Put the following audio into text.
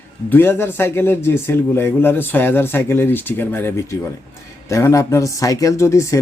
2000 সাইকেলের যে সেলগুলো, এগুলারে 6000 সাইকেলের স্টিকার মাইরা বিক্রি করে। তো এখন আপনার সাইকেল যদি সেল